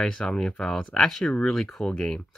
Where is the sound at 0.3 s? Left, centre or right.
Centre.